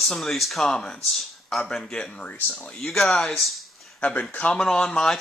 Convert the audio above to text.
Some of these comments I've been getting recently. You guys have been coming on my